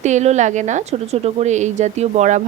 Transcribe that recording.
তেলও লাগে না। ছোট ছোট করে এই জাতীয় বড়া।